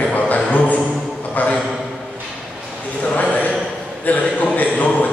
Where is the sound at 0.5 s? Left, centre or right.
Left.